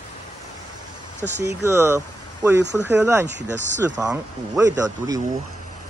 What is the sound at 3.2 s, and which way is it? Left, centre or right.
Speech, right.